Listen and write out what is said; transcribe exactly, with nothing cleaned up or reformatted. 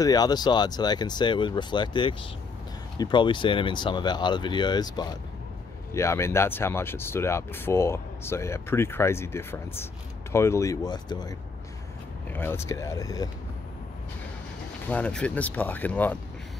To the other side so they can see it with Reflectix. You've probably seen them in some of our other videos, but yeah, I mean, that's how much it stood out before. So yeah, pretty crazy difference. Totally worth doing. Anyway, let's get out of here. Planet Fitness parking lot.